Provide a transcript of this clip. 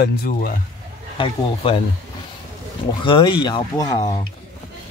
住啊，太过分了！我可以好不好？